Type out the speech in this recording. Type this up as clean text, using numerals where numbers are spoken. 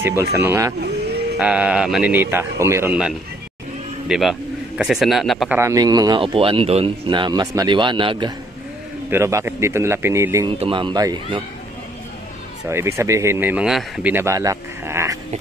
Accessible sa mga maninita kung meron man, 'di ba? Kasi sa napakaraming mga upuan doon na mas maliwanag, pero bakit dito nila piniling tumambay, no? So ibig sabihin may mga binabalak.